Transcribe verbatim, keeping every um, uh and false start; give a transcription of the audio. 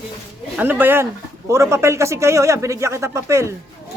Ano ba yan? Puro papel kasi kayo. Yan, binigyan kita papel.